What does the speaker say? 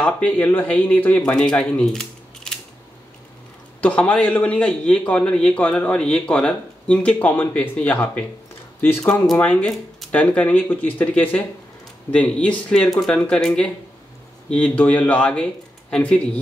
यहाँ पे येलो है ही नहीं तो ये बनेगा ही नहीं। तो हमारा येलो बनेगा ये कॉर्नर, ये कॉर्नर और ये कॉर्नर, इनके कॉमन फेस में यहाँ पे। तो इसको हम घुमाएंगे, टर्न करेंगे कुछ इस तरीके से, then इस लेयर को टर्न करेंगे, ये दो येलो आ गए, एंड फिर।